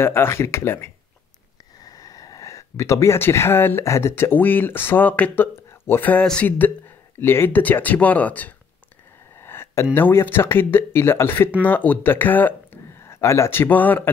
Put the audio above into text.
آخر كلامه. بطبيعة الحال هذا التأويل ساقط وفاسد لعدة اعتبارات، أنه يفتقد إلى الفطنة والذكاء على اعتبار.